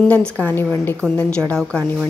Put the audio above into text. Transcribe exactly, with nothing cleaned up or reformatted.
కుందన్స్ కానివ్వండి, కుందన్ జడావ్ కానివ్వండి.